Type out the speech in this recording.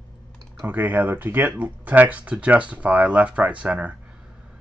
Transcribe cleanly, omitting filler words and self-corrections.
Okay, Heather, to get text to justify left, right, center,